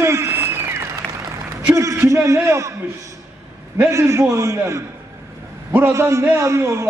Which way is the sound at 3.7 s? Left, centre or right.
Right.